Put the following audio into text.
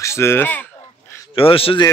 Yaxşısınız? Görürsüz.